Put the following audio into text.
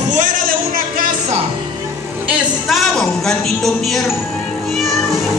Fuera de una casa estaba un gatito tierno.